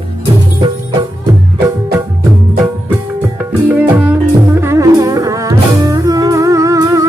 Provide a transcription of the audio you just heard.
Ya.